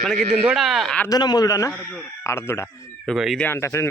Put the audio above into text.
మనకి దీని దూడ అర్ధన మొదలుడన్నా? అర్ధుడా. ఇగో ఇదే అంట ఫ్రెండ్స్.